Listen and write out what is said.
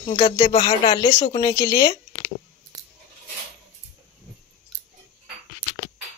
गद्दे बाहर डाले सूखने के लिए।